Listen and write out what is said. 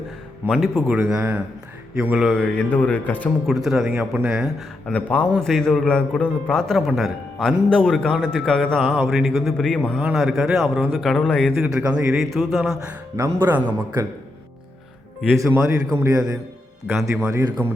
மன்னிப்பு கொடுங்க, இவங்களை எந்த ஒரு கஷ்டமும் கொடுத்துடாதீங்க அப்படின்னு அந்த பாவம் செய்தவர்களாக கூட வந்து பிரார்த்தனை பண்ணார். அந்த ஒரு காரணத்திற்காக தான் அவர் இன்றைக்கி வந்து பெரிய மகானாக இருக்கார். அவர் வந்து கடவுளாக ஏற்றுக்கிட்டு இருக்காங்க, இறை தூதானா நம்புகிறாங்க மக்கள். இயேசு மாதிரி இருக்க முடியாது, காந்தி மாதிரி இருக்க முடியாது.